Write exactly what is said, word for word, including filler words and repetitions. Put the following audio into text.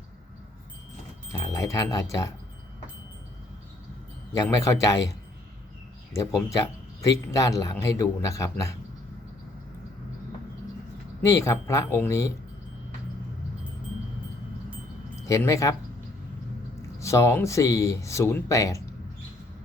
หลายท่านอาจจะ ยังไม่เข้าใจ เดี๋ยวผมจะพลิกด้านหลังให้ดูนะครับนะ นี่ครับพระองค์นี้ เห็นไหมครับ สองสี่ศูนย์แปด